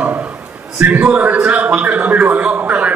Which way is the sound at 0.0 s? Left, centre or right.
Right.